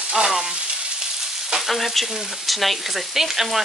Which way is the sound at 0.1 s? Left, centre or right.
Centre.